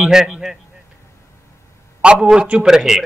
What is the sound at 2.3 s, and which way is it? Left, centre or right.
Speech, centre.